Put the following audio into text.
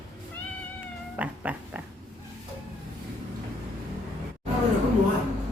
ไปไปไป ไป